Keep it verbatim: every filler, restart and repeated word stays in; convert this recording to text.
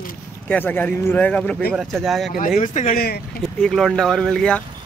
कैसा क्या रिव्यू रहेगा अपना पेपर, अच्छा जाएगा कि नहीं। दोस्त खड़े हैं। एक लौंडा और मिल गया।